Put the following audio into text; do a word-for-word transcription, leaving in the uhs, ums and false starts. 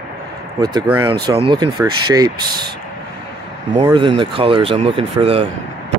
with the ground. So I'm looking for shapes more than the colors. I'm looking for the